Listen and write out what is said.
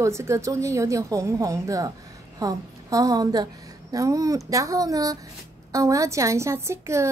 有这个中间有点红红的，好，红红的。然后呢，我要讲一下这个。